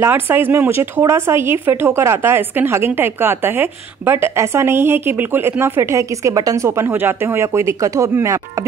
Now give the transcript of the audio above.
Large size में मुझे थोड़ा सा ये फिट होकर आता है, skin hugging type का आता है, बट ऐसा नहीं है कि बिल्कुल इतना फिट है कि इसके बटन्स ओपन हो जाते हो या कोई दिक्कत हो। अभी